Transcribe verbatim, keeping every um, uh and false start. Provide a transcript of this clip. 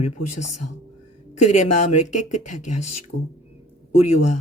보셔서 그들의 마음을 깨끗하게 하시고 우리와.